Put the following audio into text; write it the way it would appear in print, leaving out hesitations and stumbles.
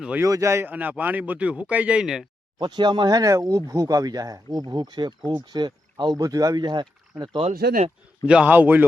વયો જાય અને આ પાણી બધું સુકાઈ જાય ને પછી આમાં છે ને ઊભ હૂક આવી જાય, ઊભ હૂક છે, ફૂગ છે, આવું બધું આવી જાય. અને તલ છે ને જો હાવ ઓઈલો.